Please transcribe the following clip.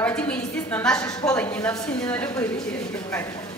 Проводимые, естественно, нашей школой, не на все, не на любые вечеринки в Хайпе.